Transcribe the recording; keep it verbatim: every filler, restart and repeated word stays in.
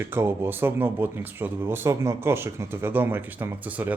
Koło było osobno, błotnik z przodu był osobno, koszyk, no to wiadomo, jakieś tam akcesoria.